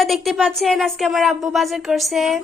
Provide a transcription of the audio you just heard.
দেখতে পাচ্ছেন আজকে আমার আব্বু বাজার করছে।